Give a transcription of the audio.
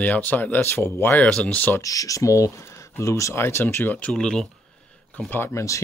The outside, that's for wires and such small loose items. You got two little compartments.